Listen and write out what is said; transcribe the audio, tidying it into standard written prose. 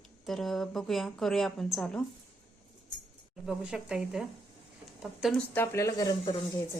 तर बघूया, करूया आपण चालू. बघू शकता, इथं फक्त नुसतं आपल्याला गरम करून घ्यायचं.